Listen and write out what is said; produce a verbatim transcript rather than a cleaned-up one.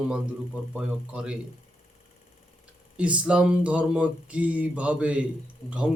মুসলমানদের উপর প্রয়োগ করে। ইসলাম ধর্ম কিভাবে ধ্বংস।